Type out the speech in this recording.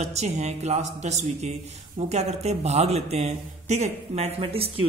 बच्चे हैं क्लास 10वीं के, वो क्या करते हैं, भाग लेते हैं, ठीक है, मैथमेटिक्स।